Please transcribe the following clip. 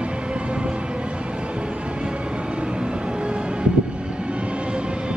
(no speech)